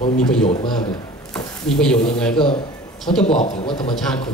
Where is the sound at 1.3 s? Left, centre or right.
Centre.